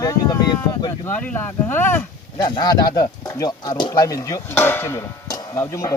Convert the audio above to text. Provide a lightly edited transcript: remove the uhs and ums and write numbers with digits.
લેજો તમે એક કામ કરજો. દધવાડી લાગે હે. ના ના દાદા, લ્યો આ રોટલા મેલજો, વચ્ચે મેલો, લાવજો હું.